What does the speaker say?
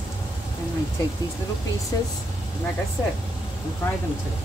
And I take these little pieces, like I said, and fry them too.